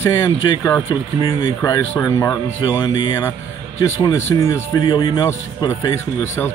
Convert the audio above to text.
Sam, Jake Arthur with Community Chrysler in Martinsville, Indiana. Just wanted to send you this video email so you can put a face with your sales.